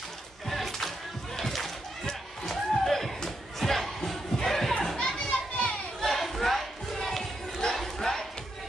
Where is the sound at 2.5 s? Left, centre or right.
Centre.